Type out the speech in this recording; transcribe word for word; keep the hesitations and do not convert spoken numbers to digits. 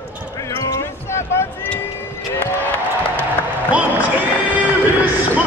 Montavious.